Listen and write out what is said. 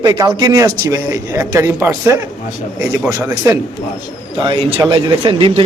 ভাই কালকে নিয়ে আসছি ভাই, এই যে একটা ডিম পারছে, এই যে বসা দেখছেন। তা ইনশাল্লাহ এই যে দেখছেন ডিম থেকে।